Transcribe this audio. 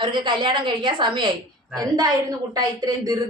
അവർക്ക് കല്യാണം കഴിക്കാൻ സമയമായി. എന്തായിരുന്നു കുട്ടാ ഇത്രയും ധൃതി?